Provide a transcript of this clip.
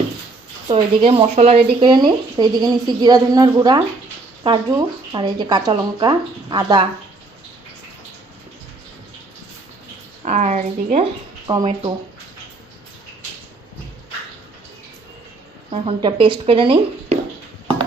তো এদিকে মশলা রেডি করে নিই। তো এইদিকে নিচ্ছি জিরা ধনিয়ার গুঁড়া, কাজু, আর এই যে কাঁচা লঙ্কা, আদা, আর এদিকে টমেটো। এখন এটা পেস্ট করে নিই।